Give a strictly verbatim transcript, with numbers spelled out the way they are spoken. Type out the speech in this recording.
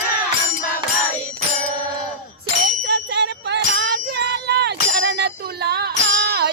अंबाबाईचं. शेष सर्प राजाला शरण तुला.